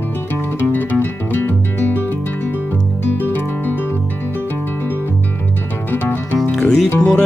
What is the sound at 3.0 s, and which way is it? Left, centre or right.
Music, left.